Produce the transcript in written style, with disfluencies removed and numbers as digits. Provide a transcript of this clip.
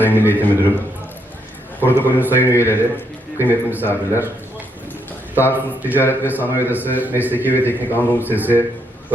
Sayın Milli Eğitim Müdürüm, protokolün sayın üyeleri, kıymetli misafirler, Tarsus Ticaret ve Sanayi Odası Mesleki ve Teknik Anadolu Lisesi.